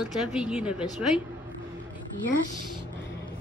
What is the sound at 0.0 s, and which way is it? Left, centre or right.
Speech, centre.